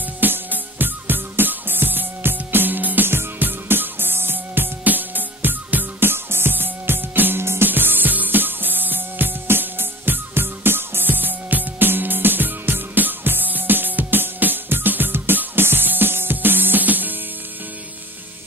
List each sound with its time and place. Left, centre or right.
0.2 s music: right